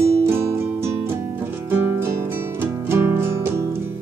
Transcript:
(no speech)